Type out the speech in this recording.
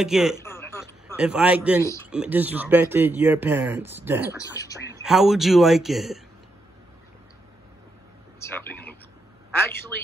Like it if I didn't disrespected your parents' death? How would you like it? It's happening in the Actually,